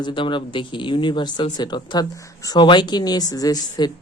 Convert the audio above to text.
যদি আমরা দেখি ইউনিভার্সাল সেট, অর্থাৎ সবাইকে নিয়ে যে সেট।